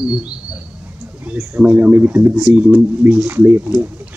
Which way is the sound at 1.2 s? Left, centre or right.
Right.